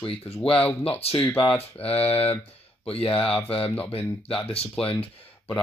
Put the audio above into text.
Week as well. Not too bad, but yeah, I've not been that disciplined. But